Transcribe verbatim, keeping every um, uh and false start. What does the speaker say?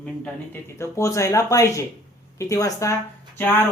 मिनिटांनी ते तिथं पोहोचायला पाहिजे. किती वाजता? चार.